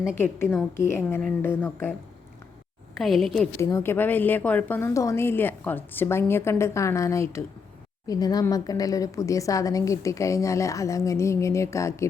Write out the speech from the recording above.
കെട്ടി നോക്കി എങ്ങനെയുണ്ട് എന്നൊക്കെ. കയ്യിൽ കെട്ടി നോക്കിയപ്പോൾ വലിയ കുഴപ്പമൊന്നും തോന്നിയില്ല, കുറച്ച് ഭംഗിയൊക്കെ ഉണ്ട് കാണാനായിട്ട്. പിന്നെ നമുക്കുണ്ടല്ലോ ഒരു പുതിയ സാധനം കിട്ടിക്കഴിഞ്ഞാൽ അതങ്ങനെ ഇങ്ങനെയൊക്കെ ആക്കി.